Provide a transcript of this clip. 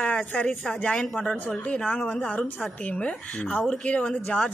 சரி sir join பண்ணுறோன்னு சொல்லிட்டு நாங்கள் வந்து அருண் சார் டீமு, அவரு கீழே வந்து ஜார்ஜ்.